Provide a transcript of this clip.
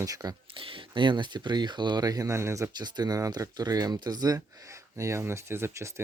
В наявності приїхали оригінальні запчастини на трактори МТЗ. В наявності запчастини.